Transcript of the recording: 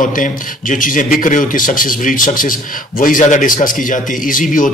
होते हैं, जो चीज़ें बिक रही होती है, success, breach, success, वही ज़्यादा डिस्कस की जाती है, ईजी भी होती।